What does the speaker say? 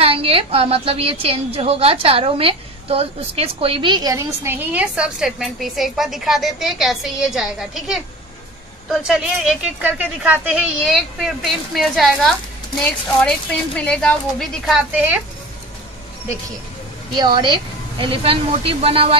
आएंगे, मतलब ये चेंज होगा चारों में, तो उसके कोई भी इयरिंग्स नहीं है, सब स्टेटमेंट पीस है। एक बार दिखा देते हैं कैसे ये जाएगा, ठीक है। तो चलिए एक एक करके दिखाते हैं। ये एक प्रिंट मिल जाएगा, नेक्स्ट और एक प्रिंट मिलेगा, वो भी दिखाते हैं। देखिए ये और एक एलिफेंट मोटिव बना हुआ।